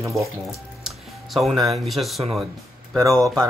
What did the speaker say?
Ng buhok mo. Sa una, hindi siya susunod. Pero parang